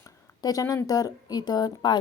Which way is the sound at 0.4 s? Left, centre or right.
Left.